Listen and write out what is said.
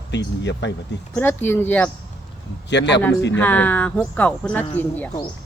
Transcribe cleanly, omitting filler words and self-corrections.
ตีนเหยียบไปบ่ติ เพิ่นเอาตีนเหยียบ เขียนแล้วเพิ่นเอาตีนเหยียบไป 569เพิ่นเอาตีนเหยียบ